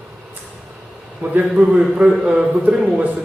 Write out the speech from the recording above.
От якби ви дотримувалися.